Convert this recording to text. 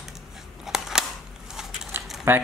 Pack.